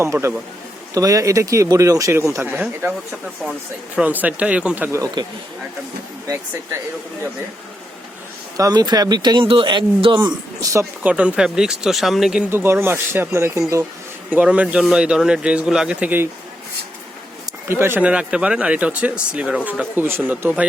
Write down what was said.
Comfortable. তো ভাইয়া, এটা কি বডির অংশ এরকম থাকবে? হ্যাঁ। এটা হচ্ছে আপনার front side. Front সাইডটা এরকম থাকবে, ওকে। আর এটা ব্যাক সাইডটা এরকম যাবে। তো আমি ফ্যাব্রিকটা কিন্তু একদম soft cotton fabrics. তো সামনে কিন্তু গরম আসছে, আপনারা কিন্তু গরমের জন্য এই ধরনের ড্রেসগুলো আগে থেকেই প্রিপারেশনে রাখতে পারেন। আর এটা হচ্ছে স্লিভের অংশটা খুবই সুন্দর। তো ভাই।